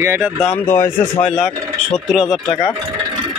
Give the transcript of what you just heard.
গাড়িটার দাম দেওয়া হয়েছে 6,70,000 টাকা।